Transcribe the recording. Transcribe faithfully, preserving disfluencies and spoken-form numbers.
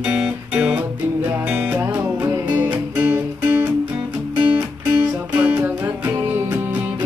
Yo tinggal gawe. Sepanjang hati.